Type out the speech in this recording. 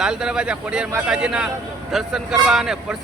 લાલ દરવાજા ખોડિયાર માતાજીના દર્શન કરવા અને.